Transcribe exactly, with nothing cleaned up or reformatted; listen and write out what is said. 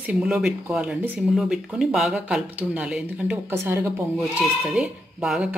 సిమ్లో పెట్టుకోవాలండి. సిమ్లో పెట్టుకొని బాగా కలుపుతుండాలి, ఎందుకంటే ఒక్కసారిగా పొంగు వచ్చేస్తుంది. బాగా.